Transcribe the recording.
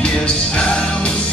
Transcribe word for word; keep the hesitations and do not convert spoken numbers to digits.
Yes, I was.